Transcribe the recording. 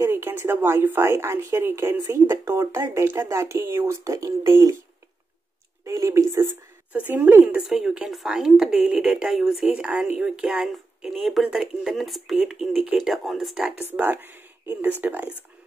Here you can see the Wi-Fi, and here you can see the total data that you used in daily basis. So simply in this way you can find the daily data usage and you can enable the internet speed indicator on the status bar in this device.